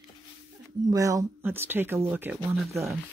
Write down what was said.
Well, let's take a look at one of the